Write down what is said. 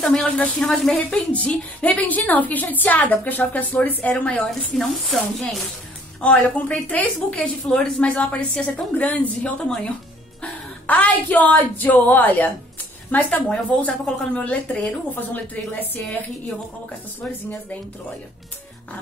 Também loja da China, mas me arrependi. Me arrependi não, fiquei chateada, porque achava que as flores eram maiores e não são, gente. Olha, eu comprei 3 buquês de flores, mas ela parecia ser tão grande, olha o tamanho. Ai, que ódio, olha. Mas tá bom, eu vou usar pra colocar no meu letreiro. Vou fazer um letreiro SR e eu vou colocar essas florzinhas dentro, olha.